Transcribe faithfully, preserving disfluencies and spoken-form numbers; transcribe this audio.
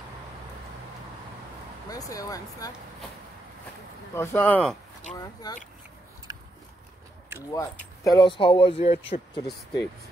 Where say one snack? Tasha. One snack? What? Tell us, how was your trip to the States?